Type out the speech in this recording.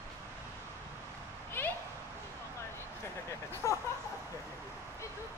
え？わからへん。え、どっ